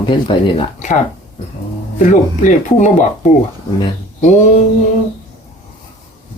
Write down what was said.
เพ่นไปนี่ล่ะ ครับ เป็นรูปเรียกผู้มาบอกปู่ แม่น โอ้